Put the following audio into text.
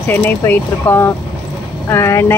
சென்னை போயிட்டுருக்கோம்.